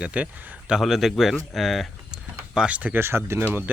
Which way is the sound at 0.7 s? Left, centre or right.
Centre.